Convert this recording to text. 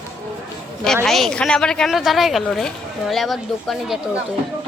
এ ভাই, এখানে আবার কেন দাঁড়ায় গেল রে? নাহলে আবার দোকানে যেতে হতো।